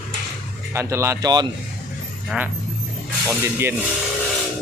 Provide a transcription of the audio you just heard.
การจราจร นะฮะ ตอนเย็นๆ